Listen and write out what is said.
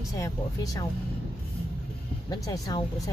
Xe của phía sau, bánh xe sau của xe.